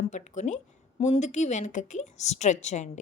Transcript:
పట్టుకొని ముందుకి వెనకకి స్ట్రెచ్ చేయండి.